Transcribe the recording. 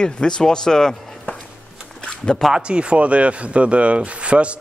This was the party for the first